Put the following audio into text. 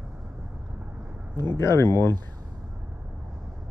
Got him one.